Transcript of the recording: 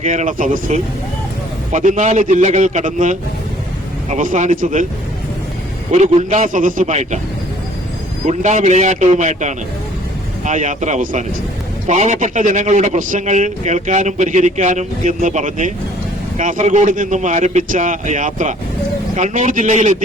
കേരള സദസ്സ് 14 ജില്ലകൾ കടന്ന് അവസാനിച്ചത് ഒരു ഗുണ്ടാ സദസ്സുമായിട്ടാണ്, ഗുണ്ടാ വിളയാട്ടവുമായിട്ടാണ് ആ യാത്ര അവസാനിച്ചത്. പാവപ്പെട്ട ജനങ്ങളുടെ പ്രശ്നങ്ങൾ കേൾക്കാനും പരിഹരിക്കാനും എന്ന് പറഞ്ഞ് കാസർഗോഡ് നിന്നും ആരംഭിച്ച യാത്ര കണ്ണൂർ ജില്ലയിൽ.